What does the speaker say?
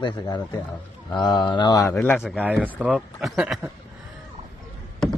Sa ganat ya. Ah, nawa, relax sa kayo stroke.